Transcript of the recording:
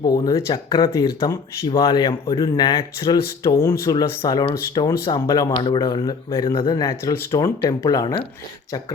പോകുന്നത് ചക്രതീർത്ഥം ശിവാലയം. ഒരു natural stones ഉള്ള സ്ഥലമാണ്. സ്റ്റോൺസ് അമ്പലമാണ് ഇവിടെ വരുന്നത്. Natural stone ടെമ്പിളാണ്.